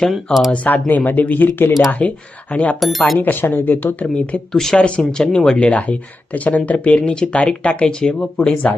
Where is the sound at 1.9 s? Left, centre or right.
Left.